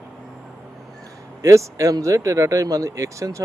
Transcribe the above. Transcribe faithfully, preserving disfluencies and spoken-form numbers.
S M J টেরাটাই money exchange.